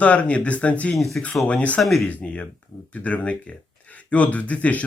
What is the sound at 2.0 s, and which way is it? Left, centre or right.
Speech, left.